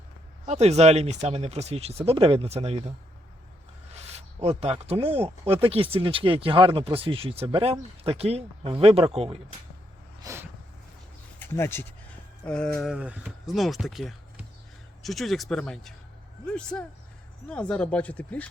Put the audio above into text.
А то й взагалі місцями не просвічується. Добре видно це на відео. Отак. Тому отакі стільнички, які гарно просвічуються, беремо, такі вибраковуємо. Значить, знову ж таки, чуть-чуть експериментів. Ну і все. Ну а зараз бачу тепліше.